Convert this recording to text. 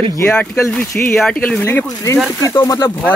ये आर्टिकल भी चाहिए, ये आर्टिकल भी मिलेंगे। प्रिंट की तो मतलब बहुत।